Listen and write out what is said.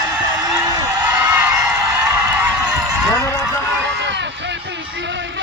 ধন্যবাদ জানাই।